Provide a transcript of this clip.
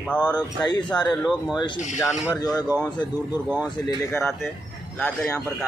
और कई सारे लोग मवेशी जानवर जो है गाँव से दूर दूर गाँव से ले लेकर आते, लाकर यहाँ पर।